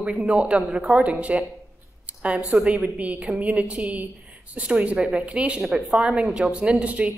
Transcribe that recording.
We've not done the recordings yet. So they would be community stories about recreation, about farming, jobs and industry.